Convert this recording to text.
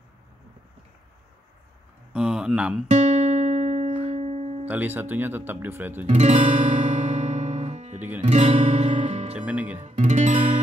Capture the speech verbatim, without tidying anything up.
Eh, enam, tali satunya tetap di fret tujuh. Jadi gini, C mainnya gini.